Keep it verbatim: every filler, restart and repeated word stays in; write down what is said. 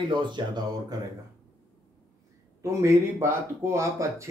ही loss ज़्यादा और करेगा। तो मेरी बात को आप अच्छे।